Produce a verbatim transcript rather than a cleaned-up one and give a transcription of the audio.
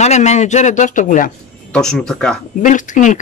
Мениджър е доста голям. Точно така. Бих.